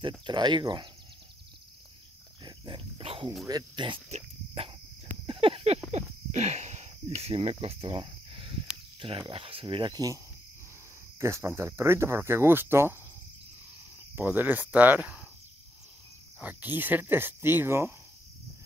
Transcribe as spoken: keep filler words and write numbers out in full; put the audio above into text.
Te traigo el juguete este. Y sí me costó trabajo subir aquí. Que espantar al perrito, pero qué gusto poder estar aquí, ser testigo.